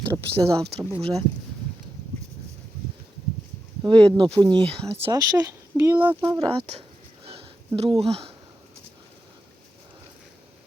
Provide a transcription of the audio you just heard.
Післязавтра, бо вже видно по ній. А ця ще біла навряд. Друга.